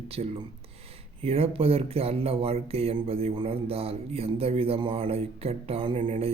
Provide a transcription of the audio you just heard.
செல்லும். இழப்பதற்கு அல்ல வாழ்க்கை என்பதை உணர்ந்தால் எந்தவிதமான இக்கட்டான நிலை.